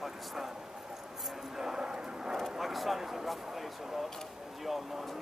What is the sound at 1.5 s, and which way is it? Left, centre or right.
Speech, centre.